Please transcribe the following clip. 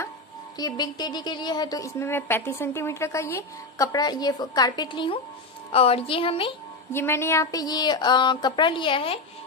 तो ये big teddy के लिए है, तो इसमें मैं 35 सेंटीमीटर का ये कपड़ा, ये कारपेट ली हूँ। और ये मैंने यहाँ पे ये कपड़ा लिया है।